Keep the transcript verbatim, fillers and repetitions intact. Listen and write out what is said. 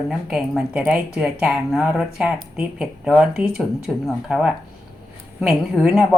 น้ำแกงมันจะได้เจือจางเนาะรสชาติที่เผ็ดร้อนที่ฉุนๆของเขาอะ เหม็นหืนนะ.